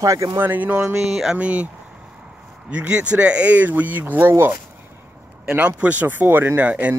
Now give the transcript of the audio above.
Pocket money, you know what I mean? I mean, you get to that age where you grow up, and I'm pushing forward in that. And